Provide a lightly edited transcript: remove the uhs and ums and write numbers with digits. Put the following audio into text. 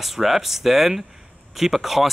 Reps, then keep a constant.